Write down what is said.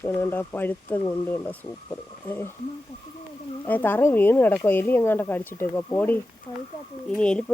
കണ്ടോ, പഴുത്തത് കൊണ്ട് കണ്ടോ, സൂപ്പർ. തറ വീണ് കിടക്കോ, എലി എങ്ങാണ്ടൊക്കെ അടിച്ചിട്ടേക്കോ. പോടി, ഇനി എലി.